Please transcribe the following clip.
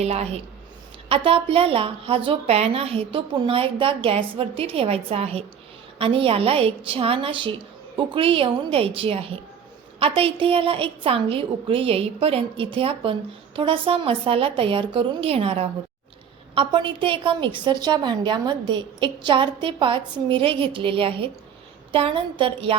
आहे. आता आपल्याला हा जो पॅन आहे तो पुन्हा एकदा गॅसवरती ठेवायचा आहे आणि याला एक छान अशी उकळी येऊन द्यायची आहे. आता इथे याला एक चांगली उकळी येईपर्यंत इथे आपण थोडासा मसाला तयार करून घेणार आहोत. आपण इथे एका मिक्सरच्या भांड्यामध्ये एक 4 ते 5 मिरे घेतलेले आहेत. त्यानंतर या